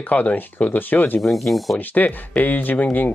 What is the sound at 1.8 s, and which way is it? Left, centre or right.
Speech, left.